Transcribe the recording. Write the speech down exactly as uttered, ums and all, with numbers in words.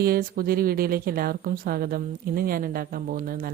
Dears, പുതിയൊരു വീഡിയോയിലേക്ക് എല്ലാവർക്കും സ്വാഗതം. ഇന്ന് ഞാൻ ഉണ്ടാക്കാൻ പോകുന്നത്.